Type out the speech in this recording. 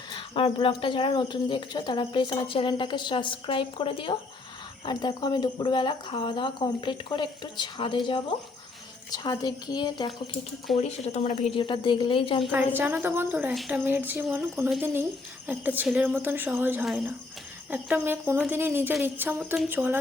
আমার ব্লগটা যারা নতুন দেখছো তারা প্লিজ আমার চ্যানেলটাকে সাবস্ক্রাইব করে দিও। আর দেখো আমি দুপুরবেলা খাওয়া দাওয়া কমপ্লিট করে একটু ছাদে যাব। ছাদে গিয়ে দেখো কী কী করি সেটা তোমরা ভিডিওটা দেখলেই জানতে পারবে। আর জানো তো বন্ধুরা, একটা মেয়ের জীবন কোনোদিনই একটা ছেলের মতন সহজ হয় না। একটা মেয়ে কোনোদিনই নিজের ইচ্ছা মতন চলা।